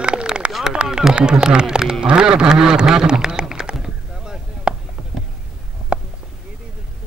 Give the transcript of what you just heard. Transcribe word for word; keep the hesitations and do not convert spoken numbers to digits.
इसी के साथ ओवर का हुआ खात्मा।